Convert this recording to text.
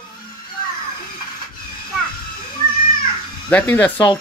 I think that's salt.